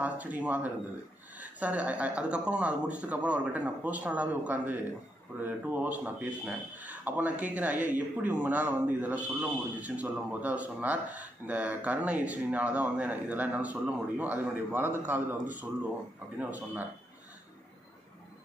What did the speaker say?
ஆச்சரியமாக இருந்தது சார். அதுக்கப்புறம் நான் அது முடிச்சதுக்கப்புறம் அவர்கிட்ட நான் பர்சனலாகவே உட்காந்து ஒரு 2 hours நான் பேசினேன். அப்போ நான் கேட்குறேன், ஐயா எப்படி உங்களால் வந்து இதெல்லாம் சொல்ல முடிஞ்சிச்சுன்னு சொல்லும் போது அவர் சொன்னார், இந்த கருணை இசையினால தான் வந்து எனக்கு இதெல்லாம் என்னால் சொல்ல முடியும், அதனுடைய வலது காதில் வந்து சொல்லும் அப்படின்னு அவர் சொன்னார்.